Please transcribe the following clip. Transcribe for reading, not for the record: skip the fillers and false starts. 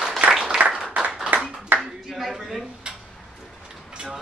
Do you make Everything? No.